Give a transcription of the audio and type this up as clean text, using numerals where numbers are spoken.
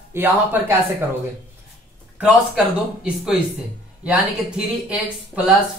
यहां पर कैसे करोगे, क्रॉस कर दो इसको इससे, यानी कि 3x plus.